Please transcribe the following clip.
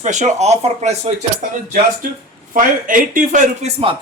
Special offer price లో ఇచ్చేస్తాను, just ₹585 మాత్రం.